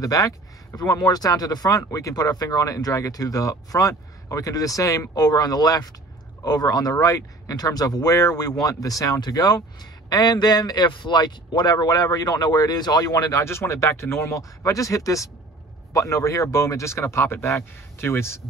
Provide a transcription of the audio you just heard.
The back. If we want more sound to the front, we can put our finger on it and drag it to the front. And we can do the same over on the left, over on the right, in terms of where we want the sound to go. And then if like whatever, you don't know where it is, all you wanted, I just want it back to normal. If I just hit this button over here, boom, it's just gonna pop it back to its